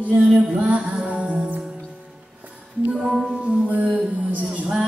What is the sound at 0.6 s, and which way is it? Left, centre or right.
Music, right.